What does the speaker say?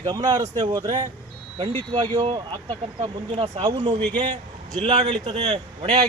ಗಮನ ಹರಿಸದೆ ಹೋದರೆ ಖಂಡಿತವಾಗಿಯೂ ಆಗ್ತಕ್ಕಂಥ ಮುಂದಿನ ಸಾವು ನೋವಿಗೆ ಜಿಲ್ಲಾಡಳಿತದ ಹೊಣೆಯಾಗಿ.